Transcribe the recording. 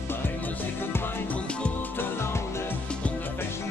Bei Musik und Wein und guter Laune und der Fashion.